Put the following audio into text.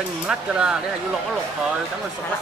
唔甩㗎啦，你係要淥一淥佢，等佢熟一。